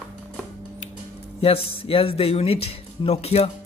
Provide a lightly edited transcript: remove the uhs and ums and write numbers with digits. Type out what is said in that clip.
Yes, the unit Nokia.